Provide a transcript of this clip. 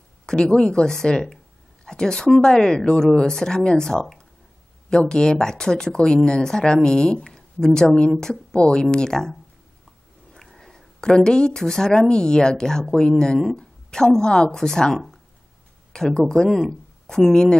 그리고 이것을 아주 손발 노릇을 하면서 여기에 맞춰주고 있는 사람이 문정인 특보입니다. 그런데 이 두 사람이 이야기하고 있는 평화 구상, 결국은 국민을